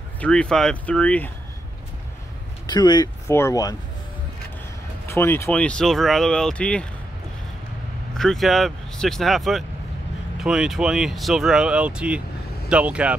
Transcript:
353-2841. 2020 Silverado LT, crew cab, 6.5 foot, 2020 Silverado LT, double cab.